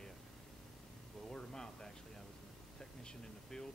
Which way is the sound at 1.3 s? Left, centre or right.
Centre.